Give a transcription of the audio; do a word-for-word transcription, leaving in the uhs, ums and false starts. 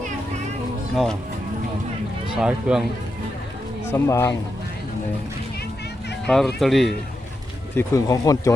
เนาะอ่าขายเครื่อง สำอางนี่ ขายลอตเตอรี่ ที่พึ่งของคนจน.